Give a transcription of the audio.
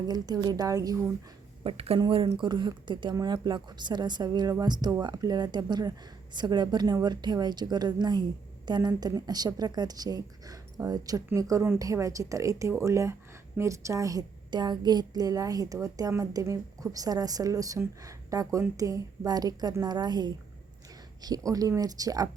लागेल तेवढी डाळ घेऊन पटकन वरण करू शकते. त्यामुळे आपला खूप सारा असा वेळ वाचतो व आपल्याला त्या सगळ्या भरण्यावर ठेवायची गरज नाही. त्यानंतर अशा प्रकारचे चटणी करून ठेवायची. तर येथे ओल्या मिरच्या आहेत त्या घेतलेल्या आहेत व त्यामध्ये मी खूप सारा असं लसूण टाकून ते बारीक करणार आहे. ही ओली मिरची.